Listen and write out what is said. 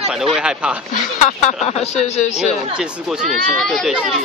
反而会害怕。是是是。因为我们见识过去年，其实各队实力。